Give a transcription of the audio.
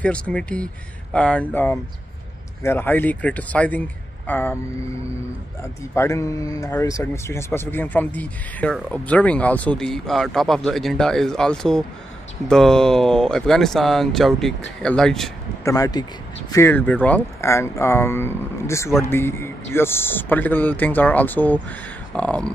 Affairs Committee, and they are highly criticizing the Biden-Harris administration specifically, and from the observing also the top of the agenda is also the Afghanistan chaotic, alleged dramatic failed withdrawal, and this is what the US political things are also.